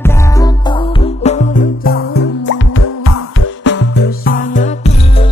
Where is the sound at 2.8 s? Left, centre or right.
Left.